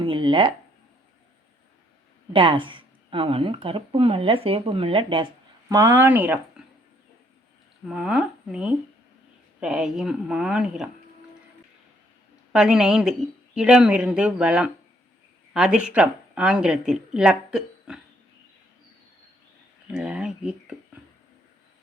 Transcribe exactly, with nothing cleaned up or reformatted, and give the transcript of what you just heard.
இல்லை டேஸ். அவன் கருப்பும் அல்ல சிவப்பும் அல்ல டேஸ். மாநிறம். மா நி ரயும் மாநிறம். பதினைந்து. இடமிருந்து வலம். அதிர்ஷ்டம் ஆங்கிலத்தில் லக்கு. ல இக்கு.